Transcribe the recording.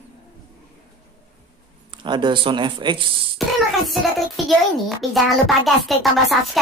Ada sound FX. Terima kasih sudah klik video ini. Tapi jangan lupa guys, klik tombol subscribe.